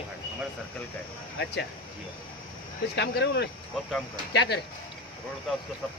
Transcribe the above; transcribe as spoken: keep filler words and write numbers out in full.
हमारे सर्कल का है। अच्छा। जी हाँ। कुछ काम करे उन्होंने? बहुत काम कर। क्या करे? रोड का उसको सब।